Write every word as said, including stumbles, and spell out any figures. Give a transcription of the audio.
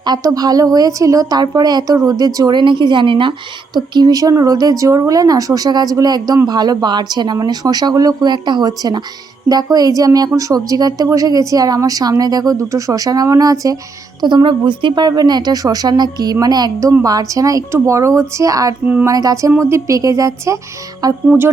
এত ভালো হয়েছিল, তারপরে এত রোদের জোরে নাকি জানি না, তো কী ভীষণ রোদের জোর বলে না শসা গাছগুলো একদম ভালো বাড়ছে না, মানে শসাগুলো খুব একটা হচ্ছে না। দেখো এই যে আমি এখন সবজি কাটতে বসে গেছি, আর আমার সামনে দেখো দুটো শসা নামানো আছে। তো তোমরা বুঝতেই পারবে না এটা শসা না কি, মানে একদম বাড়ছে না, একটু বড় হচ্ছে আর মানে গাছের মধ্যে পেকে যাচ্ছে আর কুঁজো।